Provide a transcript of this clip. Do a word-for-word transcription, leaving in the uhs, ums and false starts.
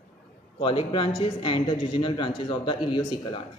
Colic branches and the jejunal branches of the ileocecal artery.